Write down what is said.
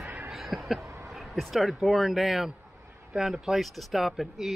It started pouring down. Found a place to stop and eat.